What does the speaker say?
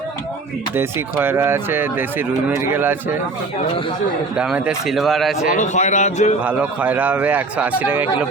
দেশি খয়রা আছে, দেশি রুই মৃগেল আছে, দামেতে সিলভার আছে। খয়রা আছে। ভালো খয়রা হবে 180 টাকা কিলো।